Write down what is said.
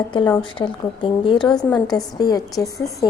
Long style cooking. ఈరోజు మన recipe వచ్చేసి